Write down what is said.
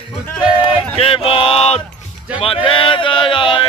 के बाद मजे।